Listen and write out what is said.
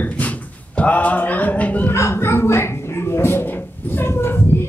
Real quick.